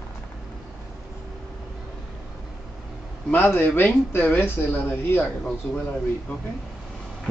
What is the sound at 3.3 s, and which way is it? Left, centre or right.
Speech, left.